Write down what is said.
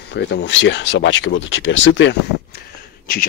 Поэтому все собачки будут теперь сытые. Чича.